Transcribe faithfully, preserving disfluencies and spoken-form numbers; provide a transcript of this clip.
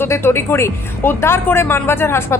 তড়িঘড়ি উদ্ধার করে মানবাজার হাসপাতাল।